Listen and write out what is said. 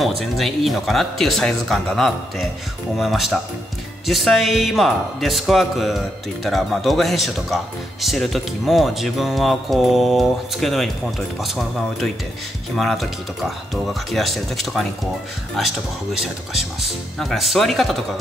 も全然いいのかなっていうサイズ感だなって思いました。実際、デスクワークといったら、動画編集とかしてる時も、自分はこう机の上にポンと置いてパソコンを置いといて、暇な時とか動画書き出してる時とかにこう足とかほぐしたりとかします。なんかね、座り方とか。